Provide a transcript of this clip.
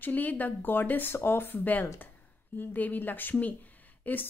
Actually, the goddess of wealth, Devi Lakshmi, is